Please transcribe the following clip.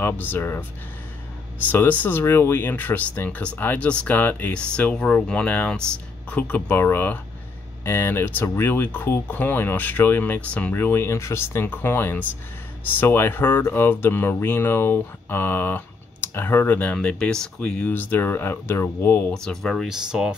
Observe. So this is really interesting because I just got a silver 1 ounce Kookaburra, and it's a really cool coin. Australia makes some really interesting coins. So I heard of the Merino, I heard of them. They basically use their wool. It's a very soft